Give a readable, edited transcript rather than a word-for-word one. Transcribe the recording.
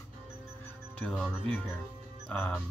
Do a little review here.